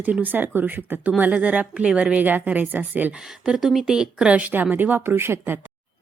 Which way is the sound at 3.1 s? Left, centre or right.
Centre.